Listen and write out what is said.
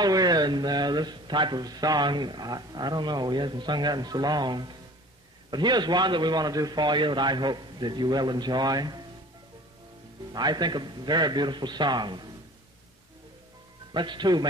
We're in this type of song, I don't know, we haven't sung that in so long. But here's one that we want to do for you that I hope that you will enjoy. I think a very beautiful song. Let's two.